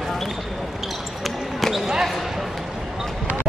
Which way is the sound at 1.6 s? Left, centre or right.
Centre.